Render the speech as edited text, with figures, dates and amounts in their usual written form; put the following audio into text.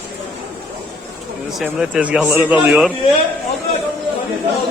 Yunus Emre tezgahlara dalıyor.